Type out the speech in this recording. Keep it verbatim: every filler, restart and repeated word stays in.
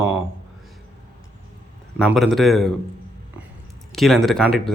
Number வந்துட்டு கீழே வந்துட்டு கான்டாக்ட்.